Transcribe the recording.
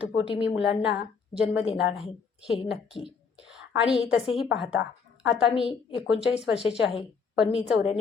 पोटी मी मुलांना जन्म देणार नाही हे नक्की. आणि तसेही पाहता आता मी 39 वर्षाची आहे, पण मी 94.